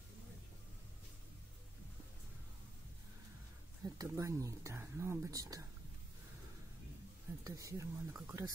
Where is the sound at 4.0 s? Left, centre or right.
Centre.